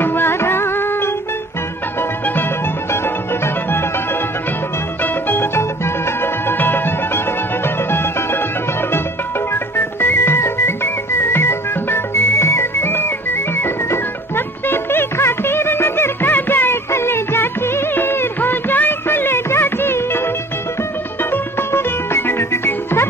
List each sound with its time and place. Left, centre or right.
0.0 s music: left
5.0 s music: left
9.5 s music: left
21.2 s music: left